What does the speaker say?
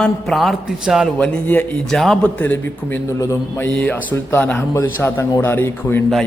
പ്രാർത്ഥിച്ചാൽ വലിയ ഇജാബത്ത് ലഭിക്കും എന്നുള്ളതും ഈ സുൽത്താൻ അഹമ്മദ് ഷാ തങ്ങളോട് അറിയിക്കുകയുണ്ടായി.